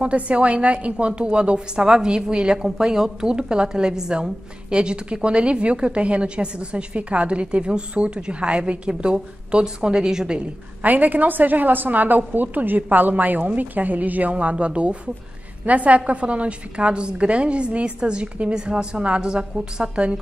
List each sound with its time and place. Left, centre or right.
0.0 s a woman's voice: right
10.8 s a woman's voice: right
14.3 s a woman's voice: right